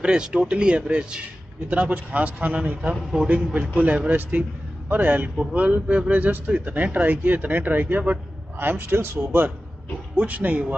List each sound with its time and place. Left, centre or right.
0.0 s a man's voice: centre; by 9.5 s right
10.1 s speech: right